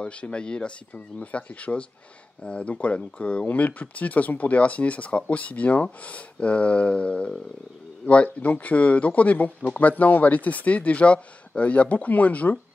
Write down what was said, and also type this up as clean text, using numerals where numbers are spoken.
Chez Maillet, là, s'ils peuvent me faire quelque chose. Donc voilà, donc on met le plus petit, de toute façon pour déraciner, ça sera aussi bien. Ouais, donc on est bon. Donc maintenant on va les tester. Déjà, il y a beaucoup moins de jeux.